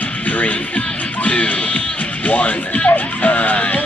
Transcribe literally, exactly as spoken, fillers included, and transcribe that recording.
Three, two, one, time.